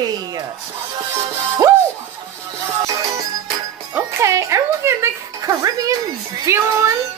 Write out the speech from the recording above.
Woo! Okay, everyone getting the Caribbean feel on.